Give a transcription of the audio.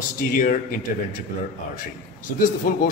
Posterior interventricular artery. So this is the full course.